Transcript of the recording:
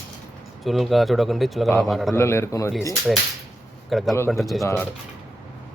చులకన చూడకండి, చులకన మాట్లాడకండి. పుల్లలు ఏరుకొని వచ్చి ప్లీజ్ ఫ్రెండ్స్, ఇక్కడ గల్ఫ్ కంట్రీ చేసుకోండి.